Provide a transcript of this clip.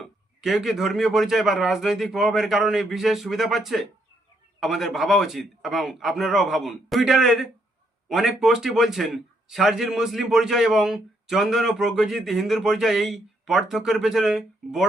কেউ কি ধর্মীয় পরিচয় বা রাজনৈতিক প্রভাবের কারণে বিশেষ সুবিধা পাচ্ছে? আমাদের ভাবা উচিত এবং আপনারাও ভাবুন। টুইটারের অনেক পোস্টই বলছেন শারজিল মুসলিম পরিচয় এবং চন্দন ও প্রজ্ঞজিৎ হিন্দুর পরিচয়, এই পার্থক্যের পেছনে বড়।